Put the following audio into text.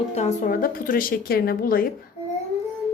Sonra da pudra şekerine bulayıp.